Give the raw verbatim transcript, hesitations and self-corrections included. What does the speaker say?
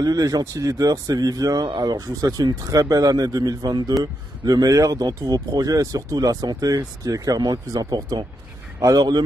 Salut les gentils leaders, c'est Vivien. Alors je vous souhaite une très belle année deux mille vingt-deux, le meilleur dans tous vos projets et surtout la santé, ce qui est clairement le plus important. Alors le